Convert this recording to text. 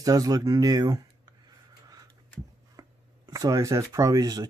This does look new. So like I said, it's probably just a